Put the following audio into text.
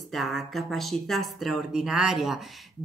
Questa capacità straordinaria.